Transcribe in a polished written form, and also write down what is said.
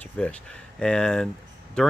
Fish. And during